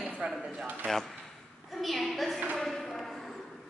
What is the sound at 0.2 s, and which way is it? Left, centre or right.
Speech, right.